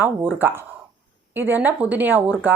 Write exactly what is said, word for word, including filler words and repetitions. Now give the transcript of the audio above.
ஊறுகாய். இது என்ன புதினா ஊறுகாய்?